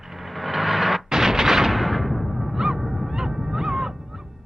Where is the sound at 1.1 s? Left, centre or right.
Centre.